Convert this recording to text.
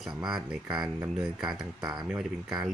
สามารถในการดำเนินการต่างๆ ไม่ว่าจะเป็นการ